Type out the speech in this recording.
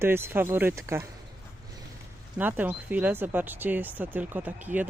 To jest faworytka. Na tę chwilę, zobaczcie, jest to tylko taki jeden.